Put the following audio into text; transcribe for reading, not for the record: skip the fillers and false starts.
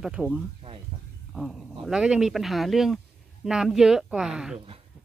ปฐม ใช่ครับ อ๋อแล้วก็ยังมีปัญหาเรื่องน้ำเยอะกว่า